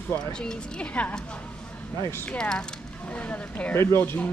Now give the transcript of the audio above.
Jeans, yeah. Nice. Yeah, and another pair. Madewell jeans.